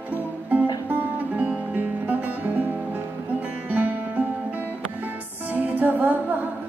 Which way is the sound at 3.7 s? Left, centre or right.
Right.